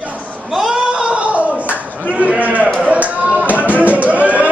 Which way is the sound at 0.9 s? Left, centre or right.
Right.